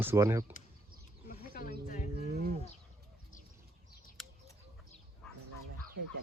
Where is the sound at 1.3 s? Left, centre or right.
Left.